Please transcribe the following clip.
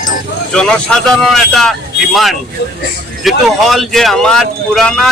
জনসাধাৰণৰ এটা ডিমাণ্ড যিটো হ'ল যে আমাৰ পুৰাণা।